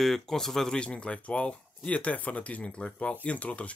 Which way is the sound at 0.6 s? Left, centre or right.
Left.